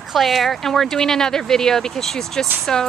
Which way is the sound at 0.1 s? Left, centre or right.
Centre.